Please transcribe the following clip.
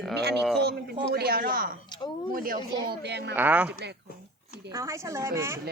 มีอันนี้โคกหมู่เดียวเนาะหมู่เดียวโคก แดงมา อ้าว จุดแรกของสีแดง เอาให้เฉลยไหม